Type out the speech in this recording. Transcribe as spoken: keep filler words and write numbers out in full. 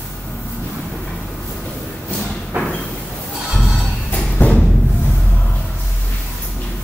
(no speech)